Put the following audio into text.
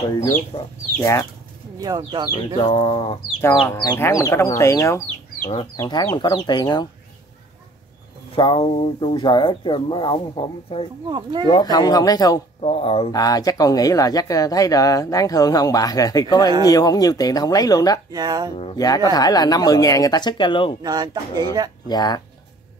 Tùy nước đó. Dạ. Vô cho Cho hàng tháng mình có đóng tiền không? Hả? Hàng tháng mình có đóng tiền không? Sao tôi xài ít rồi mấy ông không thấy. Không thấy. Không, không thấy thu. Có ừ. À chắc con nghĩ là chắc thấy là đáng thương ông bà rồi có bao nhiêu không nhiêu tiền không lấy luôn đó. Dạ. Dạ có thể là 5-10 ngàn người ta sức ra luôn. Rồi chắc vậy đó. Dạ.